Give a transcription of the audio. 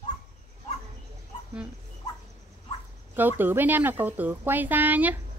Cầu tử bên em là cầu tử quay ra nhá.